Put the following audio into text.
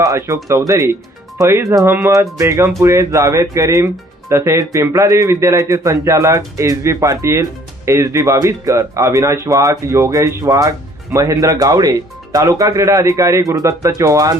अशोक चौधरी, फैज अहमद बेगमपुरे, जावेद करीम, तसेच पिंपळादेवी विद्यालयाचे संचालक SB Patil, SD Baviskar, Avinash Wagh, Yogesh Wagh, Mahendra Gawade, तालुका क्रीडा अधिकारी गुरुदत्त चव्हाण.